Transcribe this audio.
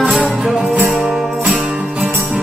Door.